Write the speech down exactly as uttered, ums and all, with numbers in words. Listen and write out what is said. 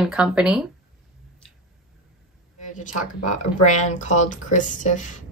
Company. To talk about a brand called Christophe.